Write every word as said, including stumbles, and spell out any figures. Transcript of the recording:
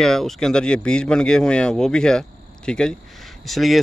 है, उसके अंदर ये बीज बन गए हुए हैं, वो भी है, ठीक है जी। इसलिए।